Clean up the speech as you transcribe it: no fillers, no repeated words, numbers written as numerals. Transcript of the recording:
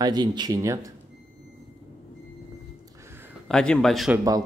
Один чинят. Один большой балкон.